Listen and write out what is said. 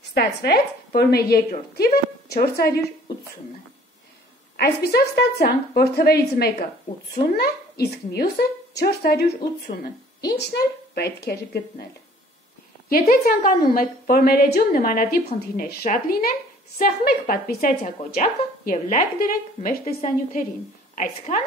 Ստացվեց, որ մեր երկրորդ թիվը 480-ն է։ Այսպիսով ստացանք, որ թվերից մեկը 80-ն է, իսկ մյուսը 480-ը, ինչն էլ պետք էր գտնել։ Եթե ցանկանում եք, որ մեր էջում նմանատիպ խնդիրներ շատ լինեն, սեղմեք պատպիսացիա կոճակը և լայք դրեք մեր տեսանյութերին։ Այսքանը։